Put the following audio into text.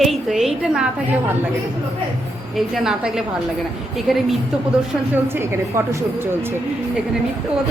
এই তো, এইটা না থাকলে ভালো লাগে না, এইটা না থাকলে ভালো লাগে না। এখানে নৃত্য প্রদর্শন চলছে, এখানে ফটোশ্যুট চলছে, এখানে নৃত্য।